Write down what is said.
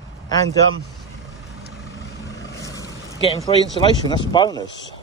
And getting free insulation, that's a bonus.